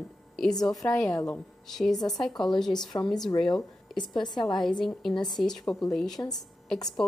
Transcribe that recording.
Is Ofra Ayalon. She is a psychologist from Israel specializing in assist populations.